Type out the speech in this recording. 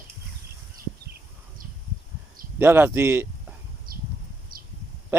เดี๋ยวก็สิ ไป